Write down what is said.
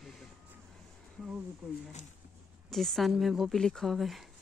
जिस सन में वो भी लिखा हुआ है।